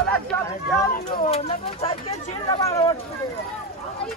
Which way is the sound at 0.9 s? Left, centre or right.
Left.